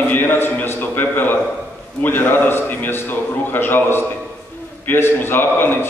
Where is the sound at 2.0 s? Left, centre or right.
Left.